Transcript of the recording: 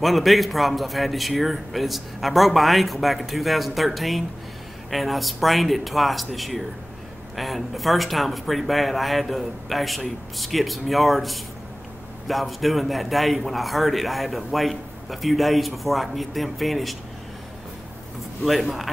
One of the biggest problems I've had this year is I broke my ankle back in 2013, and I sprained it twice this year. And the first time was pretty bad. I had to actually skip some yards that I was doing that day when I hurt it. I had to wait a few days before I can get them finished, let my